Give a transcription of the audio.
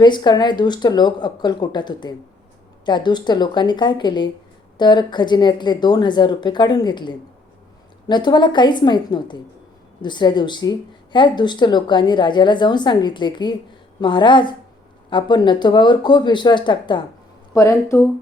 द्वेष करणारे दुष्ट लोक अक्कलकोटात होते. त्या दुष्ट लोकांनी काय केले तर खजिन्यातले 2000 रुपये काढून घेतले. नथोबाला काहीच माहीत नव्हते. दुसऱ्या दिवशी ह्या दुष्ट लोकांनी राजाला जाऊन सांगितले की, महाराज, आपण नथोबावर खूप विश्वास टाकता, परंतु.